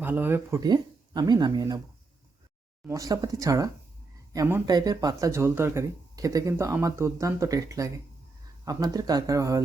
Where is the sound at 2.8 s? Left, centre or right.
Centre.